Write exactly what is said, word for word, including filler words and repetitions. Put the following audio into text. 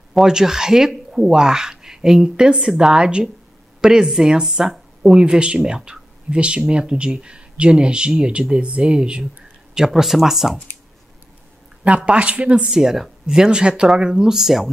Pode recuar em intensidade, presença ou investimento. Investimento de, de energia, de desejo, de aproximação. Na parte financeira, Vênus retrógrada no céu.